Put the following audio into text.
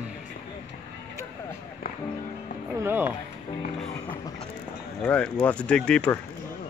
I don't know. All right, we'll have to dig deeper.